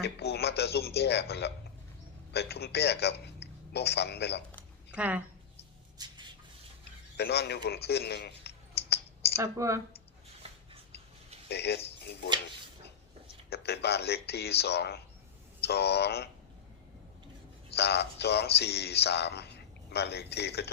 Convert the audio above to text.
ไอ้ปู่มาแต่ซุ่มแป้พุ่นละ ไปซุ่มแป้กับบ่ฝันไปละ ค่ะ ไปนอนอยู่พุ่นคืนหนึ่ง ค่ะปู่ ไปเฮ็ดบุญ จะไปบ้านเลขที่ 2 2 3 243 บ้านเลขที่ก็